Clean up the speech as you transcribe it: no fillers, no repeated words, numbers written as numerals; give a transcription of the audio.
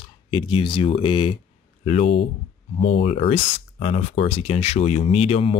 It gives you a low mole risk, and of course it can show you medium